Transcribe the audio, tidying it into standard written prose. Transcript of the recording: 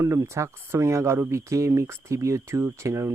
Rimchaksoenga Garo BK Mix TV YouTube channel.